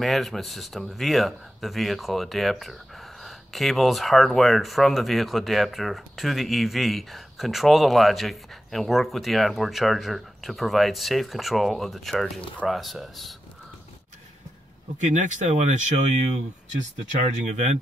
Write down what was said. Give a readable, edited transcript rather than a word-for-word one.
Management system via the vehicle adapter. Cables hardwired from the vehicle adapter to the EV control the logic and work with the onboard charger to provide safe control of the charging process. Okay, next I want to show you just the charging event.